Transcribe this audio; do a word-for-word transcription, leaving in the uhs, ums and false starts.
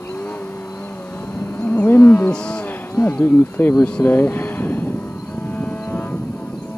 The wind is not doing me favors today.